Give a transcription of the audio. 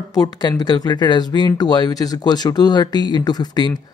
Output can be calculated as V into I, which is equals to 230 into 15.